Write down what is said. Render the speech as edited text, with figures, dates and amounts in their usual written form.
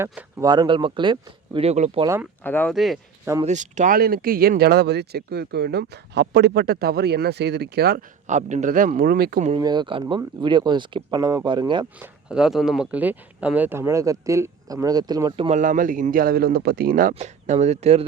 வாருங்கள் மக்களே, வீடியோக்குள்ளே போகலாம். அதாவது நமது ஸ்டாலினுக்கு ஏன் ஜனாதிபதி செக் வைக்க வேண்டும், அப்படிப்பட்ட தவறு என்ன செய்திருக்கிறார் அப்படின்றத முழுமைக்கு முழுமையாக காண்போம். வீடியோ கொஞ்சம் ஸ்கிப் பண்ணாமல் பாருங்கள். அதாவது வந்து மக்களே, நமது தமிழகத்தில் மட்டுமல்லாமல் இந்திய அளவில் வந்து பார்த்திங்கன்னா நமது தேர்தல்.